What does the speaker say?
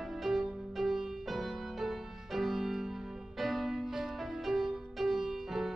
(no speech)